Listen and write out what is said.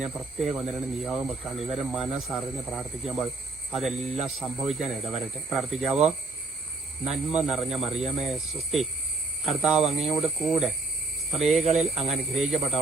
ഞാൻ പ്രത്യേകം ഒന്ന് രണ്ട് നിയോഗം വെക്കാണ്. ഇവരെ മനസ്സറിഞ്ഞ് പ്രാർത്ഥിക്കുമ്പോൾ അതെല്ലാം സംഭവിക്കാൻ ഇടവരട്ടെ. പ്രാർത്ഥിക്കാവോ? നന്മ നിറഞ്ഞ മറിയമേ സ്വസ്തി, കർത്താവ് അങ്ങയോട് കൂടെ, സ്ത്രീകളിൽ അങ്ങ് അനുഗ്രഹിക്കപ്പെട്ട.